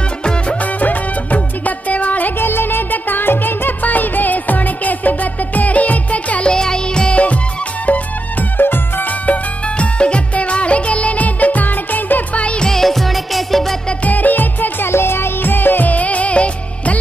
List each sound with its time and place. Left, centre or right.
0.2 s music: left
0.6 s music: left
2.3 s music: left
6.5 s music: centre
7.8 s music: left
8.5 s music: left
9.2 s music: left
12.4 s music: left
12.6 s music: centre
14.0 s music: left
14.9 s music: left
15.9 s music of bollywood: left